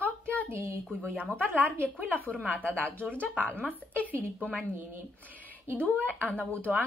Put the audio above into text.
Coppia di cui vogliamo parlarvi è quella formata da Giorgia Palmas e Filippo Magnini. I due hanno avuto